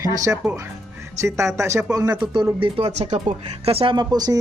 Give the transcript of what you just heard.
Siya po, si Tata, siya po ang natutulog dito at saka po kasama po si